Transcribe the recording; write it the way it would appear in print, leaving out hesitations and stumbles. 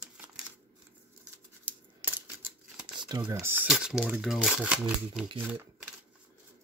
Still got 6 more to go. Hopefully we can get it.